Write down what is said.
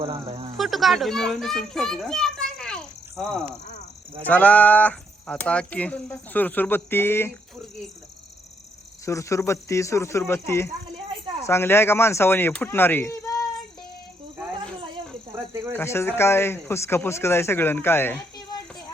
Photo काढू. मिळून मिसळून खेळते का? हा. चला आता की सुरसुर बत्ती, सुरसुर बत्ती, सुरसुर बत्ती चांगली आहे का माणसावानी फुटणारी? कशाच काय फुसका फुसकं आहे सगळं आणि काय.